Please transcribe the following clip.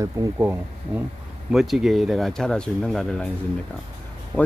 뿜고 멋지게 이래가 자랄 수 있는가를 아니십니까?